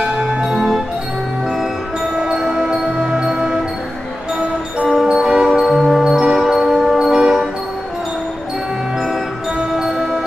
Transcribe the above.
(no speech)